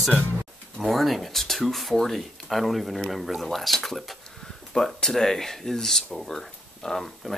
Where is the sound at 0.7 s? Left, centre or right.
Centre.